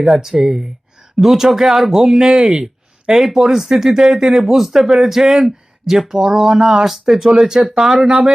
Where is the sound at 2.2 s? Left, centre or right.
Right.